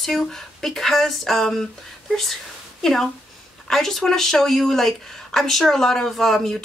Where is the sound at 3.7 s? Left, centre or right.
Centre.